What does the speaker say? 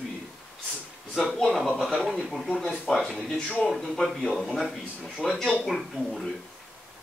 С законом об охороне культурной спадщины, где черным по белому написано, что отдел культуры.